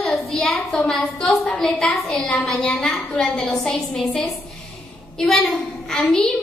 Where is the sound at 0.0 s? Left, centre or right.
Centre.